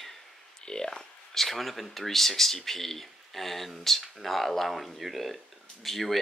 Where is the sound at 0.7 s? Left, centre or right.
Centre.